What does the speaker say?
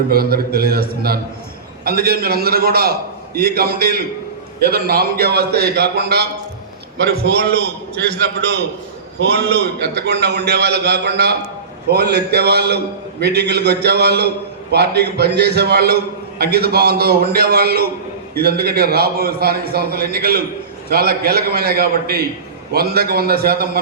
మీ అందరికీ తెలియజేస్తున్నాను. అందుకే మీరందరూ కూడా ఈ కమిటీలు ఏదో నామకే వస్తే కాకుండా, మరి ఫోన్లు చేసినప్పుడు ఫోన్లు ఎత్తకుండా ఉండేవాళ్ళు కాకుండా ఫోన్లు ఎత్తేవాళ్ళు, మీటింగులకు వచ్చేవాళ్ళు, పార్టీకి పనిచేసేవాళ్ళు, అంకిత భావంతో ఉండేవాళ్ళు. ఇది ఎందుకంటే రాబోయే స్థానిక సంస్థల ఎన్నికలు చాలా కీలకమైనవి కాబట్టి 100కు 100%.